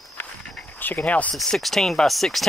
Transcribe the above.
Chicken house is 16 by 16.